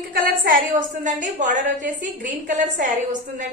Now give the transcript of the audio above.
Pink colour sari వస్తుందండి. Border వచ్చేసి green colour sari వస్తుందండి.